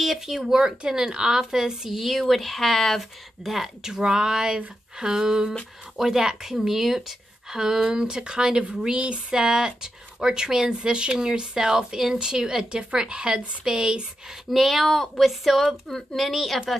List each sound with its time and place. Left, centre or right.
0.0 s speech: centre
3.8 s speech: centre
14.5 s speech: centre